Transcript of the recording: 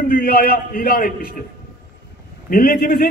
Dünyaya ilan etmiştir. Milletimizin